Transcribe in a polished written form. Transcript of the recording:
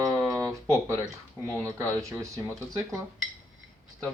Впоперек, умовно кажучи, осі мотоцикла.